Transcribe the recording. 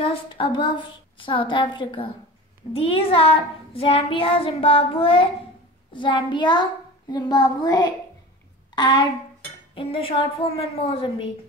Just above South Africa. These are Zambia, Zimbabwe, and in the short form, and Mozambique.